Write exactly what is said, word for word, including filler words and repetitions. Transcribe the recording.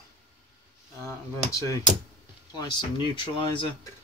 Uh, I'm going to apply some neutralizer.